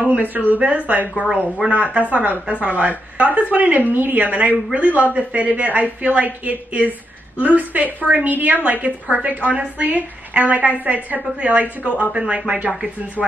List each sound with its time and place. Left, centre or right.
0.0 s a woman's voice: right